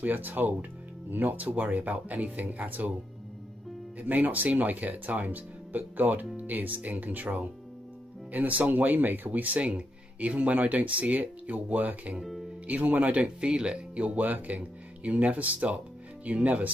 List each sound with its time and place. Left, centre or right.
0.0 s speech: right
4.0 s speech: right
9.6 s speech: right
12.2 s speech: centre
12.6 s speech: right